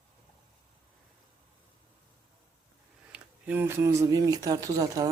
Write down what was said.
Yumurtamızı bir miktar tuz atalım.